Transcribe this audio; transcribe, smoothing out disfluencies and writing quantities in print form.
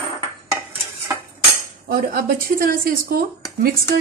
और अब अच्छी तरह से इसको मिक्स कर।